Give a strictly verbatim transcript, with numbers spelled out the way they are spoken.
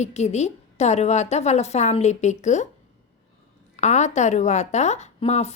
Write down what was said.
Pick ఇది. తరువాత వాళ్ళ ఫ్యామిలీ పిక్. ఆ తరువాత మా.